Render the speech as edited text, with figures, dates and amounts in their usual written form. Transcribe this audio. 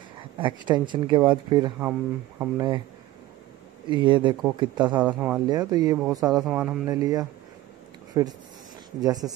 Extension के बाद फिर हमने ये देखो कितना सारा सामान लिया, तो ये बहुत सारा सामान हमने लिया। फिर जैसे।